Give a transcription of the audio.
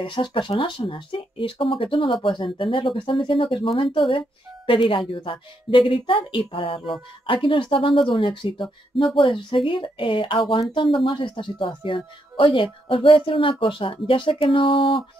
Esas personas son así y es como que tú no lo puedes entender. Lo que están diciendo que es momento de pedir ayuda, de gritar y pararlo. Aquí nos está hablando de un éxito. No puedes seguir aguantando más esta situación. Oye, os voy a decir una cosa. Ya sé que no.